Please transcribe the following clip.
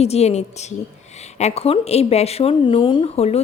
ভিজিয়ে নিচ্ছি। এখন এই বেসন, নুন, হলুদ।